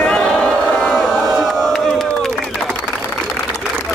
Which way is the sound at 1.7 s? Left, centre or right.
Centre.